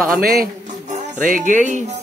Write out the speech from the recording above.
Kami, reggae.